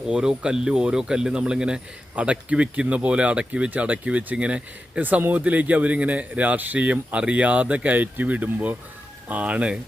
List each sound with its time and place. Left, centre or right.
0.1 s speech: centre